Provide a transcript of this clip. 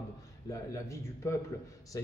La vie du peuple. Ça